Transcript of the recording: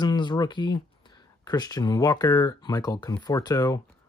Rookie, Christian Walker, Michael Conforto,